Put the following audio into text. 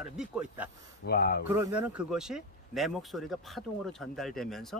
믿고 있다. 와우. 그러면은 그것이 내 목소리가 파동으로 전달되면서.